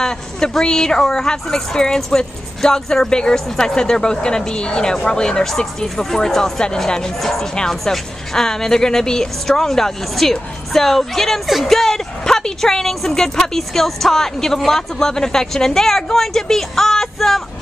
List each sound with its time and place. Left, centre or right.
0.0 s speech: centre